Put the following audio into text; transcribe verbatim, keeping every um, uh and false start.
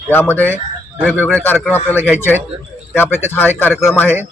यामध्ये वेगवेगळे कार्यक्रम आपल्याला घ्यायचे आहेत, त्यापैकीच हा एक कार्यक्रम आहे.